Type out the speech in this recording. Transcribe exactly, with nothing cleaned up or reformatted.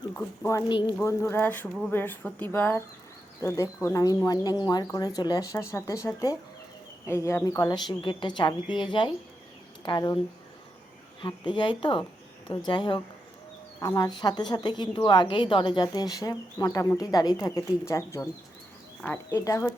Good morning বন্ধুরা, শুভ বৃহস্পতিবার। তো দেখুন, আমি মর্নিং ওয়াক করে চলে আসার সাথে সাথে এই যে আমি স্কলারশিপ গেটটা চাবি দিয়ে যাই, কারণ হাঁটতে যাই তো। তো যাই হোক, আমার সাথে সাথে কিন্তু আগেই দরজাতে এসে মোটামুটি দাঁড়িয়ে থাকে তিন চারজন। আর এটা হচ্ছে।